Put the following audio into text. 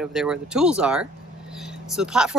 Over there where the tools are. So the platform.